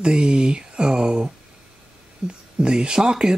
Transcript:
The socket